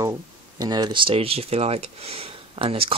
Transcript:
In early stages, if you like, and there's.